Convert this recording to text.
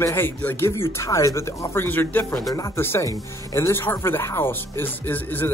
Hey, like, give your tithe, but the offerings are different. They're not the same. And this heart for the house is an